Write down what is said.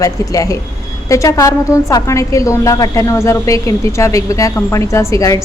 घेतले आहे. त्याच्या कारमधून चाकण येथील 2,98,000 रुपये किमतीच्या वेगवेगळ्या कंपनीच्या सिगारेट.